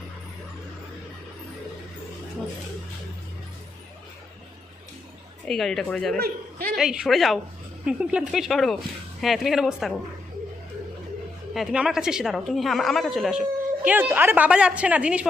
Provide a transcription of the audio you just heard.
এই গাড়িটা করে যাবে। এই সরে যাও, তুমি সরো। হ্যাঁ, তুমি এখানে বসে থাকো। হ্যাঁ, তুমি আমার কাছে এসে দাঁড়াও। তুমি, হ্যাঁ, আমার কাছে চলে আসো। কেউ, আরে বাবা যাচ্ছে না, জিনিস।